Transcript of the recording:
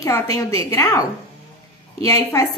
Que ela tem o degrau, e aí facilita.